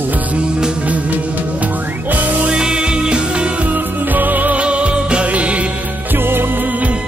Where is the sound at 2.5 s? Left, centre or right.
Centre.